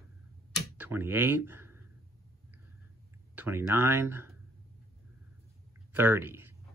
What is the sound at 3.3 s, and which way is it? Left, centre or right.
Speech, centre.